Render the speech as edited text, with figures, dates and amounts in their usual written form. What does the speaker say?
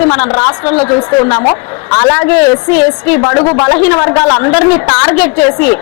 మనం రాష్ట్రంలో చూస్తూ ఉన్నాము. అలాగే ఎస్సీ, ఎస్టీ, బడుగు బలహీన వర్గాలు అందరినీ టార్గెట్ చేసి.